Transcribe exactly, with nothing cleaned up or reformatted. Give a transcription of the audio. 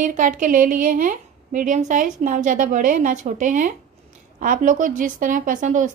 पनीर काट के ले लिए हैं, मीडियम साइज, ना ज़्यादा बड़े ना छोटे हैं। आप लोग को जिस तरह पसंद हो उस।